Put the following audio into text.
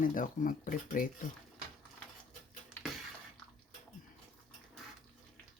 Na daw ako magpreprito.